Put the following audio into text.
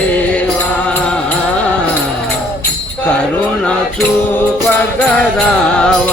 దేవా కరుణ చూపగరావా.